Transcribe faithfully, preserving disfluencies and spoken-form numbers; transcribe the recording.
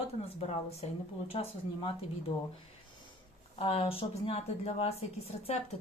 Назбиралося і не було часу знімати відео. А щоб зняти для вас якісь рецепти,